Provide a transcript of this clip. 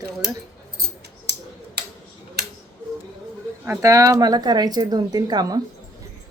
अगोदर. आता मला करायचे दोन तीन कामं.